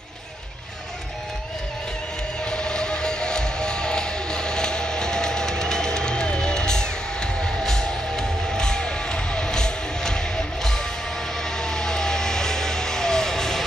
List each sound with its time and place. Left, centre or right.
2.5 s music: centre